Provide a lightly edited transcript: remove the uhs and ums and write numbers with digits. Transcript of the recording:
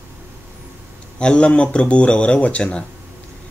ಅಲ್ಲಮ ಪ್ರಭುರವರ ವಚನ.